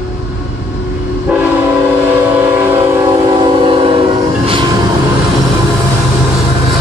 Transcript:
(no speech)